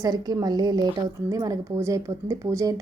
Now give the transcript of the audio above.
సరికి మళ్ళీ లేట్ అవుతుంది, మనకి పూజ అయిపోతుంది. పూజ అయిన.